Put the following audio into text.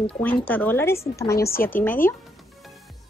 $50 en tamaño 7,5.